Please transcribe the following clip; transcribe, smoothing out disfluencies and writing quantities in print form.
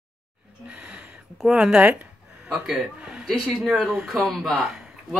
Go on then. Okay, this is Nurdle Combat.